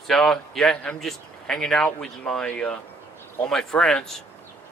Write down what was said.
So, yeah, I'm just hanging out with my all my friends.